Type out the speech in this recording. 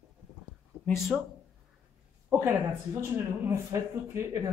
Messo. Ok ragazzi, vi faccio vedere un effetto che in realtà